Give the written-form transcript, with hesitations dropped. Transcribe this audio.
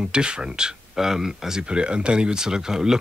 Different, as he put it, and then he would sort of kind of look.